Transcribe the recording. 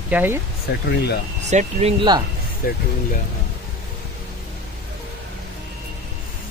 क्या है ये? सेटरिंगला। सेटरिंगला। सेटरिंगला, हाँ।